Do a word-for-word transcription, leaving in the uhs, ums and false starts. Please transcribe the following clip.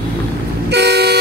(no speech)